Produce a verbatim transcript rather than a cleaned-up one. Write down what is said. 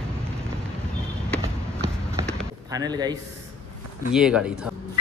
Final guys ये गाड़ी था।